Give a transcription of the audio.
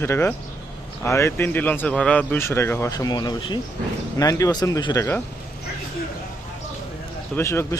টাকা। আর এই তিনটি লঞ্চের ভাড়া 200 টাকা হওয়ার সম্ভাবনা বেশি, 90% 200 টাকা। তো বেশিরভাগ।